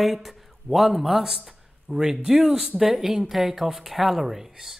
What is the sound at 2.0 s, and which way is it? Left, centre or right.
Speech, centre.